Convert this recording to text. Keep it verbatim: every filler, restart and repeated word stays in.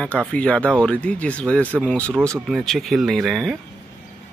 काफ़ी ज़्यादा हो रही थी, जिस वजह से मोसरोस उतने अच्छे खिल नहीं रहे हैं।